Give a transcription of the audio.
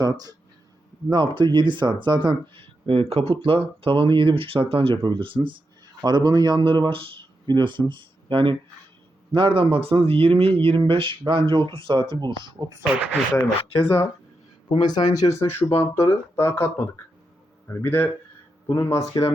Saat. Ne yaptı? 7 saat. Zaten kaputla tavanı 7,5 saatten anca yapabilirsiniz. Arabanın yanları var biliyorsunuz. Yani nereden baksanız 20-25, bence 30 saati bulur. 30 saatlik mesai var. Keza bu mesainin içerisinde şu bantları daha katmadık. Yani bir de bunun maskelenmesi.